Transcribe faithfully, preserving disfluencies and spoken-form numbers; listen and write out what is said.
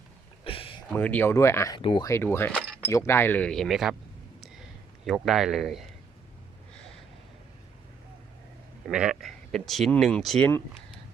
มือเดียวด้วยอ่ะดูให้ดูฮะยกได้เลยเห็นไหมครับ ยกได้เลย เห็นไหมฮะเป็นชิ้นหนึ่งชิ้น